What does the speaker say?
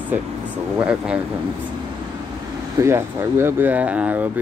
6 or whatever time it comes. But yes, I will be there and I will be.